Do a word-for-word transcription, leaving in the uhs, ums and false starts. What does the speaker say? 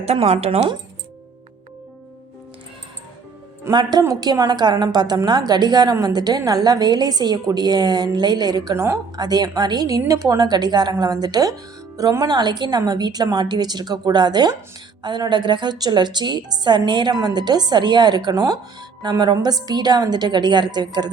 மாட்டணும். மற்ற முக்கியமான காரணம் பார்த்தோம்னா, கடிகாரம் வந்துட்டு நல்லா வேலை செய்யக்கூடிய நிலையில் இருக்கணும். அதே மாதிரி நின்று போன கடிகாரங்களை வந்துட்டு ரொம்ப நாளைக்கு நம்ம வீட்டில் மாட்டி வச்சுருக்கக்கூடாது. அதனோட கிரக சுழற்சி ச நேரம் வந்துட்டு சரியாக இருக்கணும். நம்ம ரொம்ப ஸ்பீடாக வந்துட்டு கடிகாரத்தை வைக்கிறது.